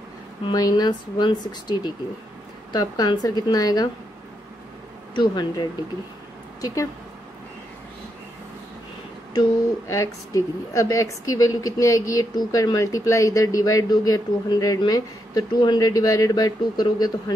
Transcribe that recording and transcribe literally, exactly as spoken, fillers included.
Minus one sixty degree. तो आपका answer कितना आएगा? Two hundred degree. ठीक है, to x degree. अब x की वैल्यू कितनी आएगी? ये टू का मल्टीप्लाई इधर डिवाइड दोगे टू हंड्रेड में, तो two hundred divided by two करोगे तो।